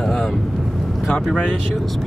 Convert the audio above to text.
Copyright issue.